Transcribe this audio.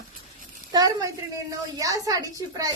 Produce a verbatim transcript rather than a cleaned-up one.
तर मैत्रिणींनो, या साडीची प्राइस.